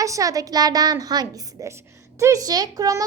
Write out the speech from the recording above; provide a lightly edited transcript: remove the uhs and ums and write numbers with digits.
Aşağıdakilerden hangisidir? Türkçe.